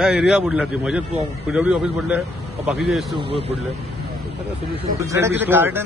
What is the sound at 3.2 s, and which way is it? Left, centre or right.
Speech, centre.